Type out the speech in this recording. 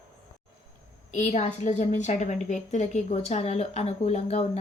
ఈ రాశిలో జన్మించినటువంటి వ్యక్తులకి గోచారాలు అనుకూలంగా ఉన్నాయి.